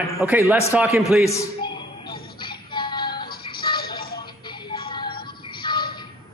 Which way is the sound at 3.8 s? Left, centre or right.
Left.